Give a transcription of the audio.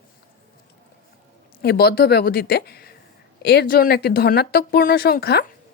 এই বদ্ধ ব্যবধিতে এর জন্য একটি ধনাত্মক পূর্ণ সংখ্যা।